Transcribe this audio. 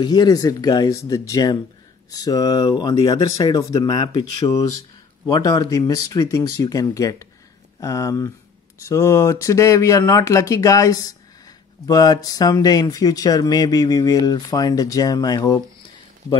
Here is it, guys, the gem. So on the other side of the map, it shows what are the mystery things you can get. So today we are not lucky, guys, but someday in future maybe we will find a gem, I hope. But